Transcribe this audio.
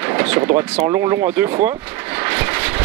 Sur droite 100 long, long à deux fois.